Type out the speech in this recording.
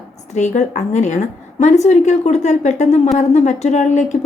സ്ത്രീകൾ അങ്ങനെയാണ്. മനസ്സൊരിക്കൽ കൊടുത്താൽ പെട്ടെന്ന് മറന്ന് മറ്റൊരാളിലേക്ക്.